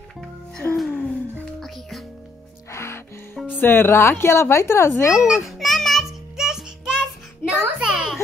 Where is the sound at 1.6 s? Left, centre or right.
Centre.